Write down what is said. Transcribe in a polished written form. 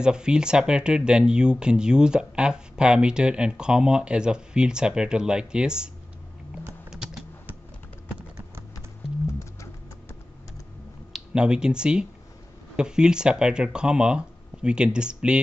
As a field separator, then you can use the F parameter and comma as a field separator like this. Now we can see the field separator comma, we can display.